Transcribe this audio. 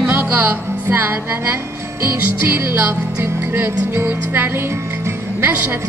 Maga száll bele, és csillagtükröt nyújt felénk, mese.